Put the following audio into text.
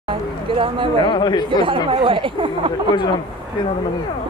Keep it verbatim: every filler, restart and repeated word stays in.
Get out of my way. Yeah, Get out of my way. They're pushing him. Get out of my way.